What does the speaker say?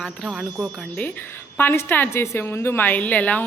మాత్రం అనుకోకండి. పని స్టార్ట్ చేసే ముందు మా ఇల్లు ఎలా